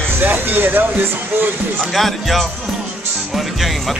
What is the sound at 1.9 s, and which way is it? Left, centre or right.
Speech, centre.